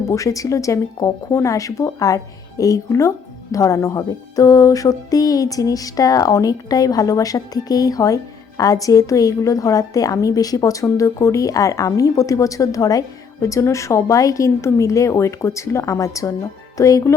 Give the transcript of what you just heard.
বসেছিল যে আমি কখন আসবো আর এইগুলো ধরানো হবে। তো সত্যিই এই জিনিসটা অনেকটাই ভালোবাসার থেকেই হয়। আর যেহেতু এইগুলো ধরাতে আমি বেশি পছন্দ করি আর আমি প্রতি বছর ধরাই, ওই জন্য সবাই কিন্তু মিলে ওয়েট করছিল আমার জন্য। তো এইগুলো।